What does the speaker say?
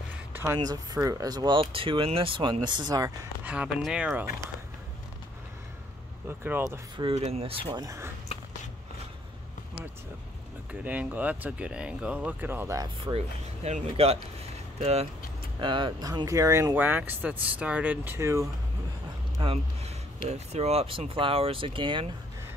Tons of fruit as well too in this one. This is our habanero. Look at all the fruit in this one. What's a good angle? That's a good angle. Look at all that fruit. Then we got the Hungarian wax that started to throw up some flowers again.